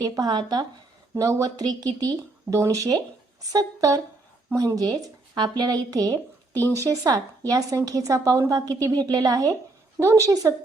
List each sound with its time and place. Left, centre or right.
0.0 s speech: right
1.2 s a woman's voice: right
2.5 s a woman's voice: right
6.7 s a woman's voice: right
10.0 s a woman's voice: right